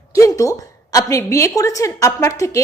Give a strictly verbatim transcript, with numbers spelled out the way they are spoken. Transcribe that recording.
কিন্তু আপনি বিয়ে করেছেন আপনার থেকে।